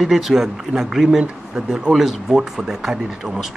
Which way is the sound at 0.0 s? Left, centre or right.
Centre.